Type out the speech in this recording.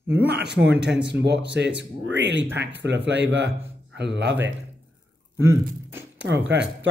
Much more intense than Wotsits, really packed full of flavour. I love it. Okay.